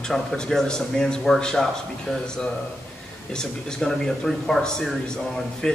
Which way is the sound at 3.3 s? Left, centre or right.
Centre.